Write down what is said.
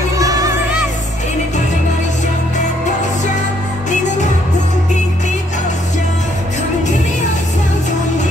이미 빠져버린 shot that potion. 네 눈앞은 핑크빛 ocean. Come give me a.